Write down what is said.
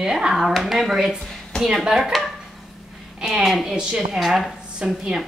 Yeah, remember it's peanut butter cup, and it should have some peanut